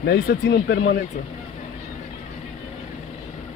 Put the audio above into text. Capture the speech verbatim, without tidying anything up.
Mi-a zis să țin în permanență.